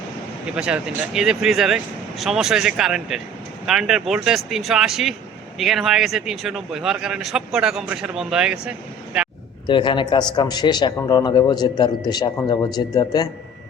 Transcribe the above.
এই পাশে আরো তিনটা। এই যে ফ্রিজারে সমস্যা হয়েছে কারেন্টের ভোল্টেজ 380, এখানে হয়ে গেছে 390, হওয়ার কারণে সব কটা কম্প্রেসার বন্ধ হয়ে গেছে। তো এখানে কাজ কাম শেষ, এখন রওনা দেবো জেদ্দার উদ্দেশ্যে। এখন যাব জেদ্দাতে।